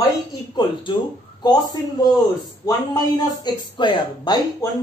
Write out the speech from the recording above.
Y equal to cos inverse 1 minus x square by 1.